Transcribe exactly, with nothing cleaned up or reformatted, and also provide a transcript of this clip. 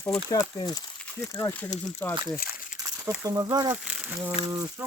Получати ще кращі результати. Тобто на зараз, е, що